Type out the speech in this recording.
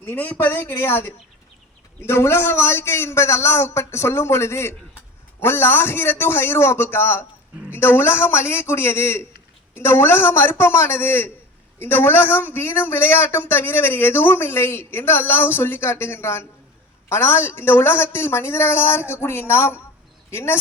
நினைப்பதே கிடையாது. இந்த உலக வாழ்க்கை என்பது அல்லாஹ் சொல்லும் பொழுது வல் ஆஹிரத்து ஹைரு அபுகா, இந்த உலகம் அழியக்கூடியது, இந்த உலகம் அற்பமானது, இந்த உலகம் வீணும் விளையாட்டும் தவிர வேறு எதுவும் இல்லை என்று அல்லாஹ் சொல்லி காட்டுகின்றான். ஆனால் இந்த உலகத்தில் மனிதர்களாக இருக்கக்கூடிய நாம் என்ன